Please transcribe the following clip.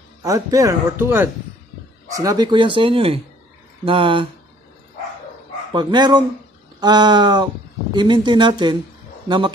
Odd pair or two odd. Sinabi ko yan sa inyo eh, na pag meron, i-maintain natin na.